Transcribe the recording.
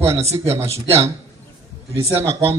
Na siku ya mashujaa tulisema kwamba.